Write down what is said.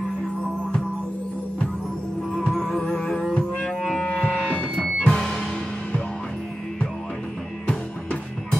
(no speech)